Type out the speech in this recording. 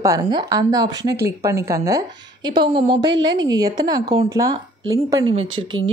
பாருங்கள், அந்த ஆப்ஷனை கிளிக் பண்ணிக்கோங்க. இப்போ உங்கள் மொபைலில் நீங்கள் எத்தனை அக்கௌண்ட்லாம் லிங்க் பண்ணி வச்சுருக்கீங்களோ.